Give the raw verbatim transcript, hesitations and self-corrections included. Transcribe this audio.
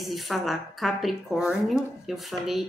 De falar Capricórnio, eu falei.